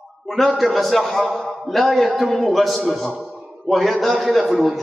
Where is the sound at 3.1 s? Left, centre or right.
Right.